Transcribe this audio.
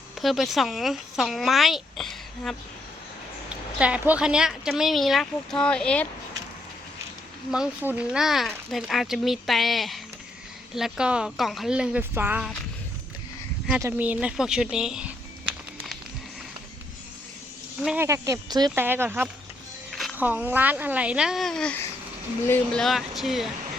เพิ่มไปสองไม้นะครับ แต่พวกคันนี้จะไม่มีนะ พวกท่อเอส บังฝุ่นหน้าแต่อาจจะมีแต่ แล้วก็กล่องคันเร่งไฟฟ้า น่าจะมีในพวกชุดนี้ แม่ก็เก็บซื้อแต่ก่อนครับ ของร้านอะไรนะ ผมลืมไปแล้วอะชื่อ